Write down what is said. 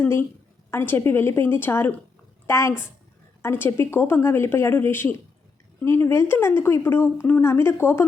అని చెప్పి వెళ్ళిపోయింది చారు. Thanks అని చెప్పి కోపంగా వెళ్ళిపోయాడు రిషి. నేను వెళ్తున్నందుకు ఇప్పుడు నువ్వు నా మీద కోపం.